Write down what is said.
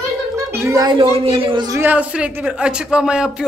Rüya ile oynayamıyoruz. Rüya sürekli bir açıklama yapıyor.